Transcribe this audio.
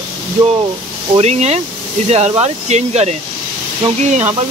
जो ओरिंग है इसे हर बार चेंज करें, क्योंकि यहाँ पर।